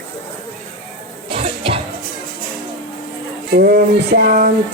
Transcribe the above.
ఓం శాంతి.